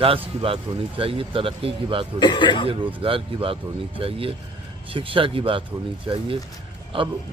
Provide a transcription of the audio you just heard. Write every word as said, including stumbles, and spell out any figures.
विकास की बात होनी चाहिए, तरक्की की बात होनी चाहिए, रोजगार की बात होनी चाहिए, शिक्षा की बात होनी चाहिए। अब।